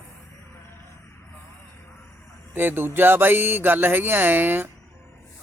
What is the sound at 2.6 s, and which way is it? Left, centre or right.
Speech, right.